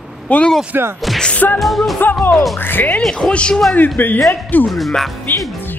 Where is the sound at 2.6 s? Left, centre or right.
Left.